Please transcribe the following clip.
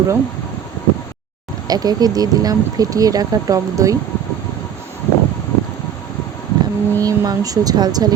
গুঁড়ো। একে একে দিয়ে দিলাম ফেটিয়ে রাখা টক দই। আমি মাংস ঝাল ঝাল।